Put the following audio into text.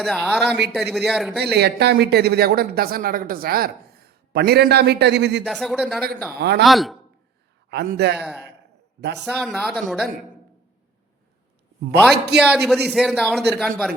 அது 6ஆம் வீட்டு அதிபதியாக இருக்கட்டும், இல்லை 8ஆம் வீட்டு அதிபதியாக கூட தசை நடக்கட்டும் சார், 12ஆம் வீட்டு அதிபதி தசை கூட நடக்கட்டும். ஆனால் அந்த தசாநாதனுடன் பாக்கியாதிபதி சேர்ந்து அமர்ந்து இருக்கான்னு பாருங்க.